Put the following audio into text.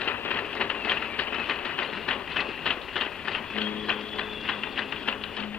(no speech)